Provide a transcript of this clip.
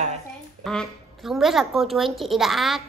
À, không biết là cô chú anh chị đã.